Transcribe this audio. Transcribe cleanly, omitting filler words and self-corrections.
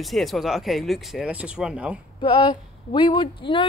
Was here, so I was like, okay, Luke's here, let's just run now. But we would, you know.